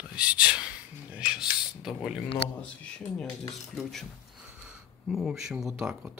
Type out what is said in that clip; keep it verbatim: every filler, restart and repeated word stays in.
То есть у меня сейчас довольно много освещения здесь включено. Ну, в общем, вот так вот.